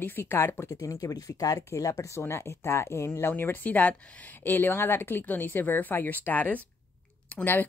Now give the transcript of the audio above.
Verificar, porque tienen que verificar que la persona está en la universidad. Le van a dar clic donde dice Verify Your Status. Una vez